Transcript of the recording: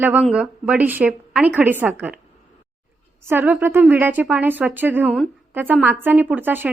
लवंग, बडीशेप आणि खडीसाखर. सर्वप्रथम विड्याचे पाने स्वच्छ धुवून त्याचा मागचा आणि पुढचा शेंडा.